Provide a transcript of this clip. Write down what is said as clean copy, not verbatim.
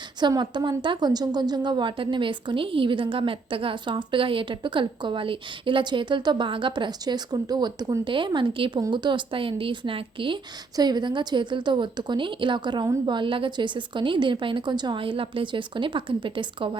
So మొత్తం అంతా కొంచెం కొంచెంగా వాటర్ని వేసుకొని ఈ విధంగా మెత్తగా సాఫ్ట్గా అయ్యేటట్టు కలుపుకోవాలి. ఇలా చేతులతో బాగా ప్రెస్ చేసుకుంటూ ఒత్తుకుంటే మనకి పొంగుతూ వస్తాయండి ఈ స్నాక్కి. సో ఈ విధంగా చేతులతో ఒత్తుకొని ఇలా ఒక రౌండ్ బాల్ లాగా చేసేసుకొని దీనిపైన కొంచెం ఆయిల్ అప్లై చేసుకొని పక్కన పెట్టేసుకోవాలి.